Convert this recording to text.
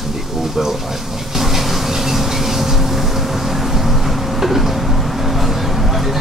And the Allwell iPhone.